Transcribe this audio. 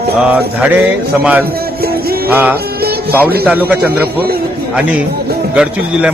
झाडे समाज हा सावली तालुका चंद्रपूर आणि गडचिरोली जिल्ह्यामध्ये.